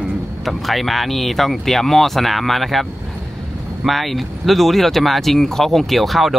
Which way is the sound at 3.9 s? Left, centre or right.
Centre.